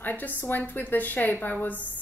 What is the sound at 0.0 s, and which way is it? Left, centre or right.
A woman's voice, left.